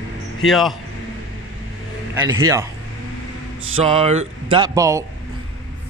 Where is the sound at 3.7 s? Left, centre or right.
Centre.